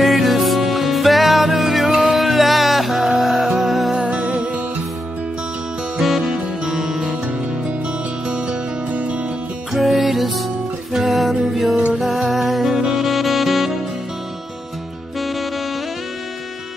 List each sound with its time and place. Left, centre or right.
0.0 s music: centre
4.0 s music: centre
5.9 s music: centre
9.7 s music: centre
15.1 s music: centre